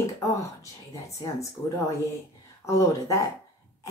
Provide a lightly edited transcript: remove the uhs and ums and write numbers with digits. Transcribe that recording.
Oh, gee, that sounds good. Oh, yeah, I'll order that.